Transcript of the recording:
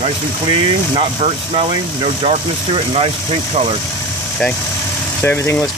Nice and clean, not burnt smelling, no darkness to it, nice pink color. Okay, so everything looks